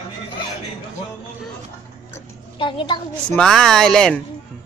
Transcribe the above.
Kakita ko. Smile, Len.